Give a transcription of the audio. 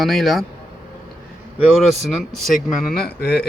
Ve orasının segmanını ve